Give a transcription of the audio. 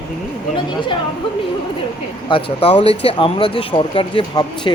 কোনো জিনিসের অভাব নেই আমাদের ওখানে। আচ্ছা, তাহলে যে আমরা যে সরকার যে ভাবছে।